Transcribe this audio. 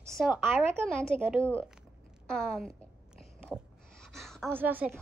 So I recommend to go to, I was about to say.